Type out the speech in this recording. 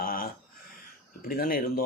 இப்படி தானே இருந்தோம்.